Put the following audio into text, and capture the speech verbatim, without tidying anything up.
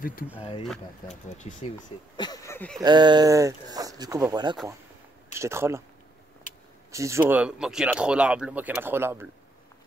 Fait tout. Ah oui, bah toi, tu sais où c'est. Euh, du coup, bah voilà quoi. Je t'ai troll. Tu dis toujours, euh, moi qui est l'introllable, moi qui est l'introllable.